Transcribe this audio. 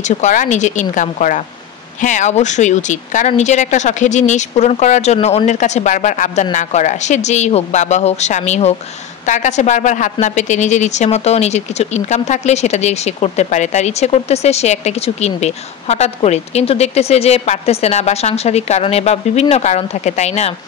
কিছু করা, নিজের ইনকাম করা। হ্যাঁ, অবশ্যই উচিত। কারণ নিজের একটা শখের জিনিস পূরণ করার জন্য অন্যের কাছে বারবার আবদার না করা, সে যেই হোক, বাবা হোক, স্বামী হোক, তার কাছে বারবার হাত না পেতে নিজের ইচ্ছে মতো নিজের কিছু ইনকাম থাকলে সেটা দিয়ে সে করতে পারে। তার ইচ্ছে করতেছে সে একটা কিছু কিনবে হঠাৎ করে, কিন্তু দেখতেছে যে পারতেছে না, বা সাংসারিক কারণে বা বিভিন্ন কারণ থাকে, তাই না?